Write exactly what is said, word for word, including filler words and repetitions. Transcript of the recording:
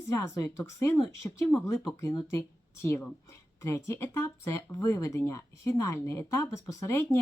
Зв'язують токсину, щоб ті могли покинути тіло. Третій етап – це виведення. Фінальний етап безпосередньо.